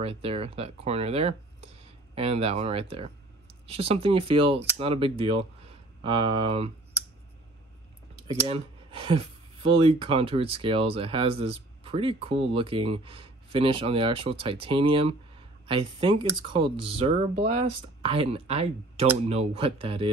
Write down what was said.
Right there, that corner there, and that one right there. It's just something you feel. It's not a big deal. Again, fully contoured scales. It has this pretty cool looking finish on the actual titanium. I think it's called Zerblast. I don't know what that is.